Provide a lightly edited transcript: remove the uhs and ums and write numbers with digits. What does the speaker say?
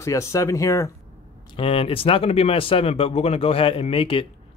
S7 here, and it's not going to be my S7, but we're going to go ahead and make it.